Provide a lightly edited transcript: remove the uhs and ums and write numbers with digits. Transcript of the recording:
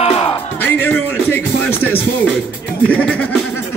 I need everyone to take 5 steps forward.